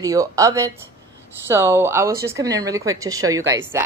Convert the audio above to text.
Video of it. So I was just coming in really quick to show you guys that.